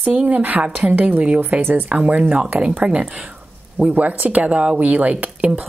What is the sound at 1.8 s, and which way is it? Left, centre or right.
Speech, right.